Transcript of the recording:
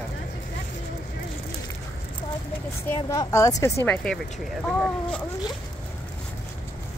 That's exactly what I'm trying to do. So I can make it stand up. Oh, let's go see my favorite tree over here. Oh, over here?